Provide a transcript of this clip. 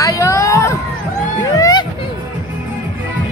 Ayo.